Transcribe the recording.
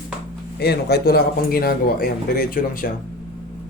Ayan, oh, kahit wala ka pang ginagawa, ayan, diretso lang siya.